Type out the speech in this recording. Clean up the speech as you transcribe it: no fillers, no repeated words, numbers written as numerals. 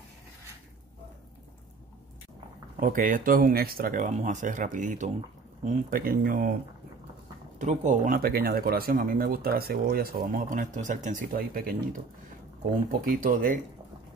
Ok, esto es un extra que vamos a hacer rapidito, un pequeño truco o una pequeña decoración. A mí me gusta la cebolla, so vamos a poner esto en un sartencito ahí pequeñito con un poquito de